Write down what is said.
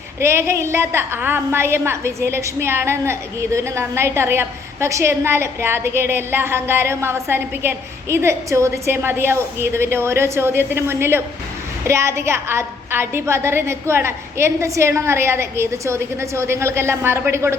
രേഖയില്ലാത്ത ആ അമ്മായിയമ്മ വിജയലക്ഷ്മിയാണെന്ന് ഗീതുവിന് നന്നായിട്ടറിയാം. പക്ഷേ എന്നാലും രാധികയുടെ എല്ലാ അഹങ്കാരവും അവസാനിപ്പിക്കാൻ ഇത് ചോദിച്ചേ മതിയാവൂ. ഗീതുവിന്റെ ഓരോ ചോദ്യത്തിന് മുന്നിലും രാധിക അടിപതറി നിൽക്കുവാണ്. എന്ത് ചെയ്യണമെന്നറിയാതെ ഗീതു ചോദിക്കുന്ന ചോദ്യങ്ങൾക്കെല്ലാം മറുപടി കൊടുക്കാൻ.